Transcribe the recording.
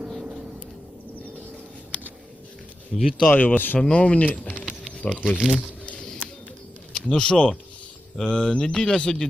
Вітаю вас, шановні. Так, возьму. Ну що, неділя сьогодні.